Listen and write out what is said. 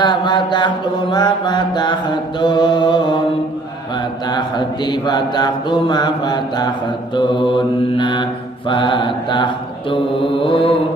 Fatahtuma fatahtum fatahti fatahtuma fatahtunna fatahtu.